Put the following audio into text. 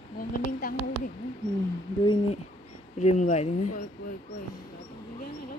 Guang kaning tang lou ding. Dui ni rim gay ding e. Koi, koi, koi.